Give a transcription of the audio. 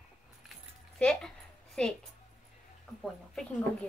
Sit. Sit. Good boy. Now freaking go get.